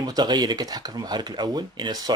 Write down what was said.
المتغير اللي كيتحكم في المحرك الأول، يعني السرعة.